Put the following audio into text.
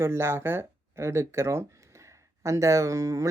சொல்லாக எடுக்கிறோம். அந்த.